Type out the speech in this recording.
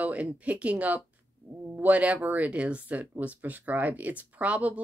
And picking up whatever it is that was prescribed. It's probably